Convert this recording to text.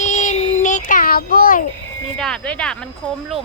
มีดาบด้วย มีดาบด้วยดาบมันคมลูก